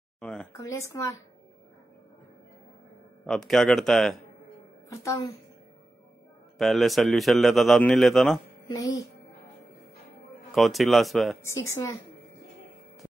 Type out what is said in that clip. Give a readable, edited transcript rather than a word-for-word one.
कमलेश कुमार। अब क्या करता है? पढ़ता हूँ। पहले सोल्यूशन लेता था, अब नहीं लेता ना? नहीं। कौन सी क्लास में है? 6 में।